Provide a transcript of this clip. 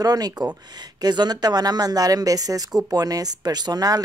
Electrónico, que es donde te van a mandar en veces cupones personales.